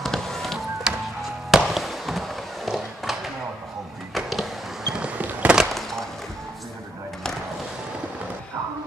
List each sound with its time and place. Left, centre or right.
0.0 s music: centre
0.8 s fireworks: centre
4.1 s a sound: centre; by 5.6 s right
5.6 s skateboard: centre